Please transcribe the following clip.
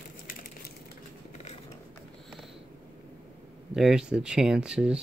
There's the chances.